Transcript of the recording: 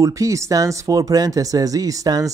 P stands for parentheses, E stands